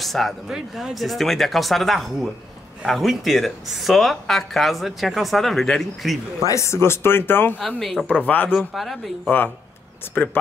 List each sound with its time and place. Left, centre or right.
0.0 s speech: centre
6.4 s speech: left
7.6 s speech: centre
8.1 s speech: left
8.5 s speech: centre
10.2 s speech: centre